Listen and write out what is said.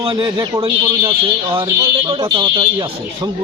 মানে রেকর্ডিং করুন আছে আর কথাবার্তা ই আছে সম্পূর্ণ।